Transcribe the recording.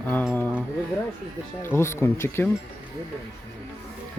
Лускунчики.